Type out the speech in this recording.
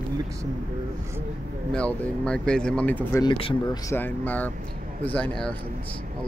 Luxemburg melding, maar ik weet helemaal niet of we in Luxemburg zijn, maar we zijn ergens.